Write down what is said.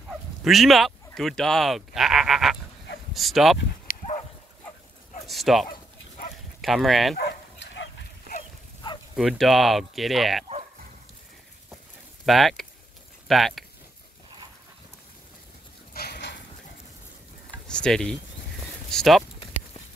Push him up. Good dog. Ah, ah, ah, ah. Stop. Stop. Come round. Good dog. Get out. Back. Back. Steady. Stop.